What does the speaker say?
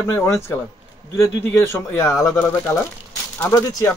আপনার orange colour, দুইটা দুই দিকে আলাদা আলাদা কালার। আমরা দিচ্ছি।